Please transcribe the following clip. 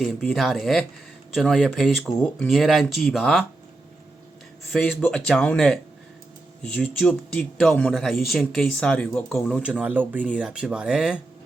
တင်ပေးထားတယ်ကျွန်တော်ရဲ့ page ကိုအမြဲတမ်းကြည့်ပါ။ Facebook အကြောင်းနဲ့ YouTube, TikTok monetization ကိစ္စတွေကိုအကုန်လုံးကျွန်တော်လုပ်ပေးနေတာဖြစ်ပါတယ်။